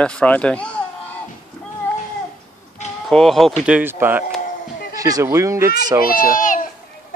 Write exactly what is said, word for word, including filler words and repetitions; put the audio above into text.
Friday. Poor Hopey Doo's back. She's a wounded soldier.